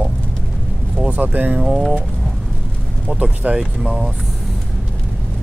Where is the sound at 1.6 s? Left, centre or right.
Centre.